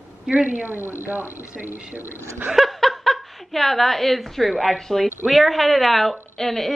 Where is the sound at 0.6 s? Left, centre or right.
Right.